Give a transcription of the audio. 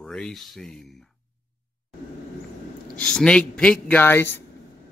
Racing. Sneak peek, guys.